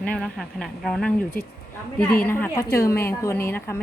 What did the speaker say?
แนลนะคะขณะเรานั่งอยู่ดีๆนะคะ ก็เจอแมงตัวนี้นะคะ